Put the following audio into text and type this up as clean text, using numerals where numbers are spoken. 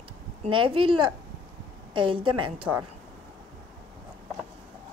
Neville e il Dementor.